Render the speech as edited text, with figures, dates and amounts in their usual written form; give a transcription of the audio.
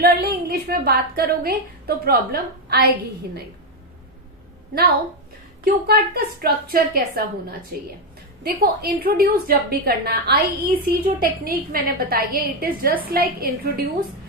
Regularly English में बात करोगे तो प्रॉब्लम आएगी ही नहीं। Now cue card का स्ट्रक्चर कैसा होना चाहिए? देखो, इंट्रोड्यूस जब भी करना है, IEC जो टेक्निक मैंने बताई है, it is just like introduce.